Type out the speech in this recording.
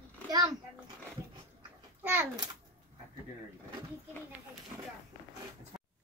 Yum. Yum. After dinner, you guys. He's getting a head start.